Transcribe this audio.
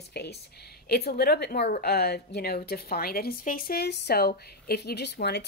Face. It's a little bit more, you know, defined than his face is, so if you just wanted